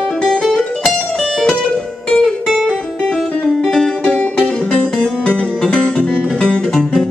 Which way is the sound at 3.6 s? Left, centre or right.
Centre.